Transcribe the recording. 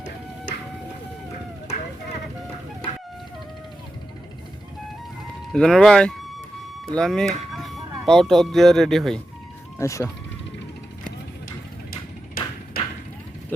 মিজানুর ভাই, তাহলে আমি পাও টাও দিয়ে রেডি হই, আচ্ছা।